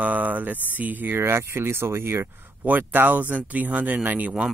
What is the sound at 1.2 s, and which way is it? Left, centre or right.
Speech, right.